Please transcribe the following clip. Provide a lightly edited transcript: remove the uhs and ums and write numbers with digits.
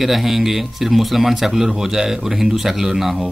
रहेंगे, सिर्फ मुसलमान सेकुलर हो जाए और हिंदू सेकुलर ना हो।